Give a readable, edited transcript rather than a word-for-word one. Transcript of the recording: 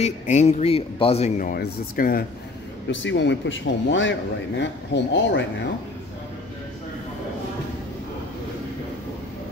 Angry buzzing noise. It's gonna, you'll see when we push home Y right now, home all right now.